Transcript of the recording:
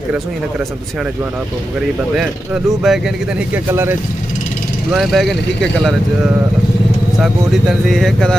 کریسوں ہی نہ کریسوں، توں سیاݨے جوان آپ غریب بندے ہیں۔ ݙو بیگ ہن کیتے ہکے کلر اچ، ݙوہیں بیگ ہن ہکے کلر اچ۔ ساکوں ݙتن سی 1000